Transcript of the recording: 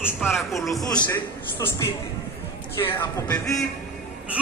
Τους παρακολουθούσε στο σπίτι. Και από παιδί.